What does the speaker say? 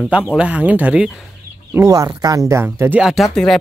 Oleh angin dari luar kandang. Jadi ada tirai.